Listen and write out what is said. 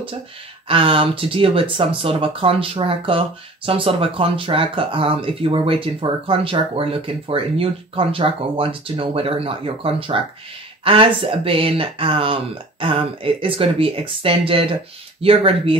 To deal with some sort of a contract, if you were waiting for a contract or looking for a new contract or wanted to know whether or not your contract has been, is going to be extended. You're going to be